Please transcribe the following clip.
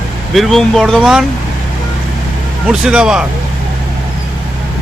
Birbhum, Bardhaman, Murshidabad.